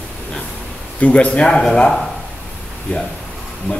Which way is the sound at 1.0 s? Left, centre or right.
Left.